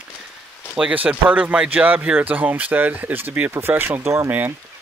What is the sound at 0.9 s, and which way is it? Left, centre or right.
Speech, right.